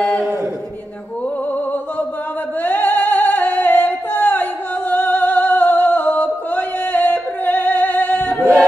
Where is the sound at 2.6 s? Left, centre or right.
Left.